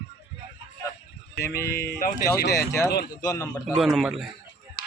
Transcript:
Semi चौथ्या ह्याच्यात 2 number. 2 नंबरला आहे.